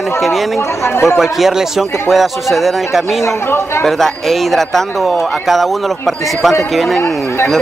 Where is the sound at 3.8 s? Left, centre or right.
Centre.